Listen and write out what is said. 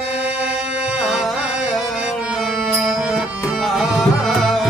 (no speech)